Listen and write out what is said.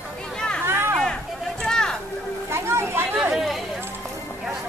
Đi nhá. Được chưa? Tránh ơi, tránh ơi.